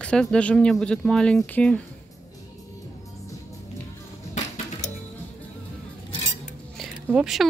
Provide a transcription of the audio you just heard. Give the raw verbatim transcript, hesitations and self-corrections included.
икс эс даже мне будет маленький. В общем,